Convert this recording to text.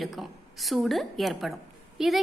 இருக்கும், சூடு ஏற்படும். இதை